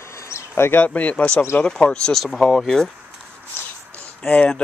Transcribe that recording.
I got myself another part system haul here. And